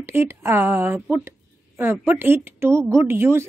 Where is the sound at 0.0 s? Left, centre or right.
Right.